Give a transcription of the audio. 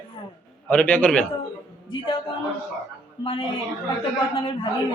হ্যাঁ। ওরে বিয়ে করবেন? তো জিতা এখন মানে একটা বদনামের ভাগই।